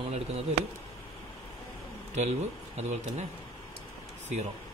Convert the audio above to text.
നമ്മൾ എടുക്കുന്നത് ഒരു 12, അതുപോലെ തന്നെ 0.